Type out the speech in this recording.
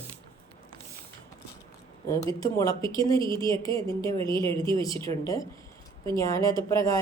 വിത്ത് മുളപ്പിക്കുന്ന രീതിയൊക്കെ ഇതിന്റെ വെളിയിൽ എഴുതി വെച്ചിട്ടുണ്ട്. അപ്പോൾ ഞാനത് പ്രകാരം.